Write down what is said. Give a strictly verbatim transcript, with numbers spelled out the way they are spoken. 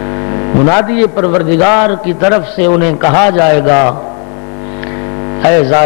मुनादी परवरदिगार की तरफ से उन्हें कहा जाएगा, ऐ।